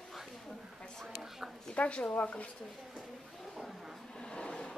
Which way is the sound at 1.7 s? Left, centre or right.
Left.